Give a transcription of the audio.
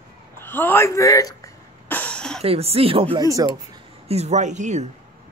Hi, bitch. Can't even see your black self. He's right here.